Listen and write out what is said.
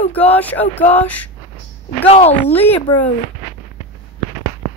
Oh gosh, oh gosh. Golly, bro.